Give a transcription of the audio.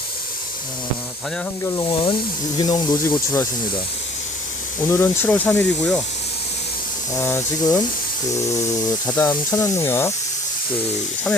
단양 한결농원 유기농 노지 고추밭입니다. 오늘은 7월 3일이고요. 지금 그 자담 천연농약 그 3회.